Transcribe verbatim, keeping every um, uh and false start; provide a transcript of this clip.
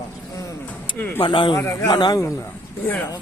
မှတ်တိုင်းမှတ်တိုင်းဝင်။